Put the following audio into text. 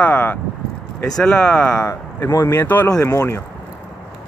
Ese es el movimiento de los demonios.